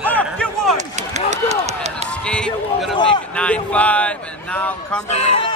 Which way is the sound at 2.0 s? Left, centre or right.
Centre.